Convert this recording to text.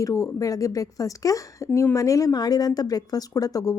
ನೀರು ಬೆಳಗ್ಗೆ ಬ್ರೇಕ್ಫಾಸ್ಟ್ಗೆ ನೀವು ಮನೇಲೇ ಮಾಡಿರೋಂಥ ಬ್ರೇಕ್ಫಾಸ್ಟ್ ಕೂಡ ತೊಗೋಬೋದು.